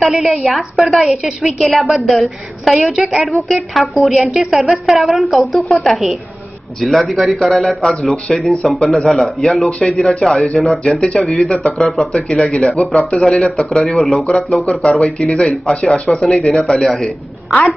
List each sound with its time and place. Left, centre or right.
0.1 s a woman's voice: centre
10.0 s a woman's voice: centre
14.2 s a woman's voice: centre